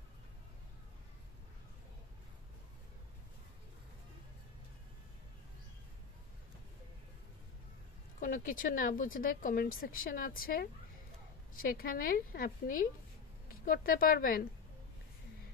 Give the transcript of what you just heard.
কোনো কিছু না বুঝলে কমেন্ট সেকশন আছে, সেখানে আপনি কি করতে পারবেন?